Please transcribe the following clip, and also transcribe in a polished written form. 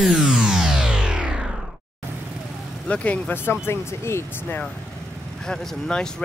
Looking for something to eat now. There's a nice